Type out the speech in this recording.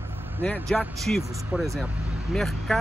né, de ativos, por exemplo, mercado.